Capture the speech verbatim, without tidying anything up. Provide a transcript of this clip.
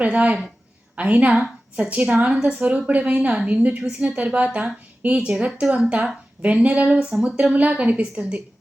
ప్రదాయము. అయినా సచ్చిదానంద స్వరూపుడవైన నిన్ను చూసిన తరువాత ఈ జగత్తు అంతా వెన్నెలలో సముద్రములా కనిపిస్తుంది.